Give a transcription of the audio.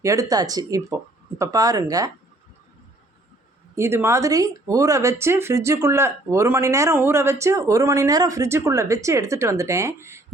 எடுத்தாச்சு. இப்போ பாருங்கள், இது மாதிரி ஊற வச்சு ஃப்ரிட்ஜுக்குள்ளே 1 மணி நேரம் ஊற வச்சு 1 மணி நேரம் ஃப்ரிட்ஜுக்குள்ளே வச்சு எடுத்துகிட்டு வந்துட்டேன்.